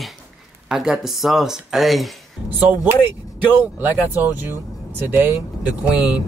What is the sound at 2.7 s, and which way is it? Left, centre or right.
Speech, right.